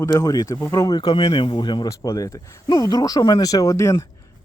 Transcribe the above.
Буде горіти. Попробую кам'яним вуглем розпалити. Ну, вдруг, що в мене ще один.